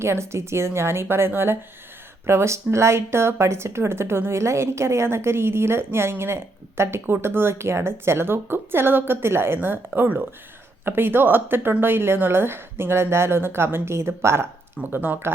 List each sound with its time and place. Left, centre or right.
0.0 s a woman's voice: right
14.8 s speech: right